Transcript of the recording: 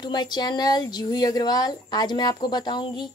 To my channel Juhi Agarwal. आज मैं आपको बताऊंगी।